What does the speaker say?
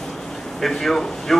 If you